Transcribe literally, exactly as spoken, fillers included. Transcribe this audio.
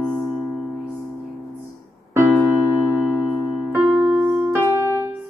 (no speech)